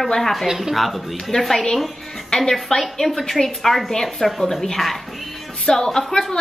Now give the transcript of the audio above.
What happened? Probably. They're fighting, and their fight infiltrates our dance circle that we had. So, of course, we're